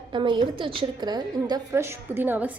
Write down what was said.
நம்ம எடுத்து வச்சுருக்கிற இந்த ஃப்ரெஷ் புதினாவை.